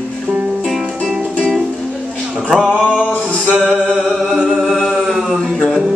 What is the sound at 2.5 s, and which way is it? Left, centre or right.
Music, centre.